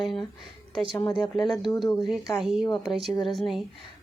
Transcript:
आहे ना, त्याच्यामध्ये आपल्याला दूध वगैरे काहीही वापरायची गरज नाही.